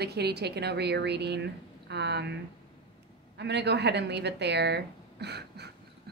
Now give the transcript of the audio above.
The kitty taking over your reading. I'm going to go ahead and leave it there.